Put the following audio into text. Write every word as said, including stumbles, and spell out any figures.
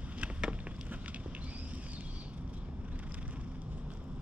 (no speech)